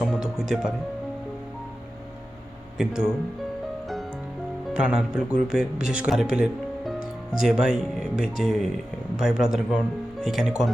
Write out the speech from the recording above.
সম্মত হইতে পারে, কিন্তু প্রাণ আরএফএল গ্রুপের, বিশেষ করে আরএফএলের যে ভাই ব্রাদারগণ এখানে কর্ম।